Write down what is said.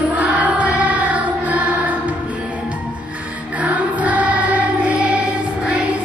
Are welcome here. Come flood this place.